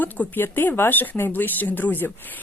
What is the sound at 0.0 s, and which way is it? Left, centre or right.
A woman's voice, left.